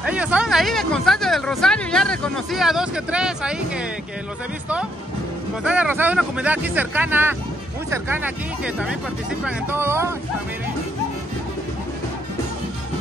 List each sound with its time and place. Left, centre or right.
0.0 s speech: centre
5.6 s speech: centre
9.4 s speech: centre